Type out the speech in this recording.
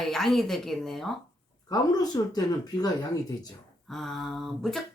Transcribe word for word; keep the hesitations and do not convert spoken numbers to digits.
양이 되겠네요. 감으로 쓸 때는 비가 양이 되죠. 아, 무조건.